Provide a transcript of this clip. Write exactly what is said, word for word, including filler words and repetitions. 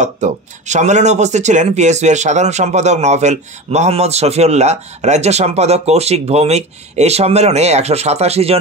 দত্ত। সম্মেলনে উপস্থিত ছিলেন পিএসইউ এর সাধারণ সম্পাদক নওফেল মোহাম্মদ শফিউল্লাহ, রাজ্য সম্পাদক কৌশিক ভৌমিক। এই সম্মেলনে একশো সাতাশি জন।